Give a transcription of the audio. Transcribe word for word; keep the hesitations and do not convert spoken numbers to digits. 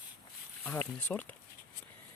Гарний сорт.